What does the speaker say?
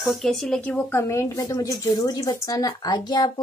कैसी लगी वो कमेंट में तो मुझे जरूर ही बताना। आगे आपको।